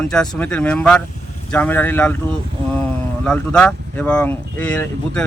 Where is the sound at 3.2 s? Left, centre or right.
Centre.